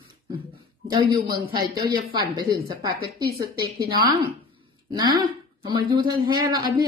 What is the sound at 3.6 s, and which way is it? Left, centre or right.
A woman's voice, centre.